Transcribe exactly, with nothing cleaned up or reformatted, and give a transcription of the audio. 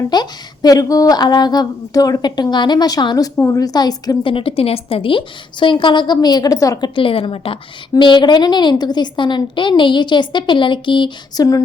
అంటే పెరుగు అలాగా తోడు పెట్టంగానే మా షాను స్పూన్లతో ఐస్ క్రీమ్ తిన్నట్టు తినేస్తుంది. సో ఇంకా అలాగా మీగడ దొరకట్లేదు అనమాట. మీగడైనా నేను ఎందుకు తీస్తానంటే నెయ్యి చేస్తే పిల్లలకి సున్నుండ.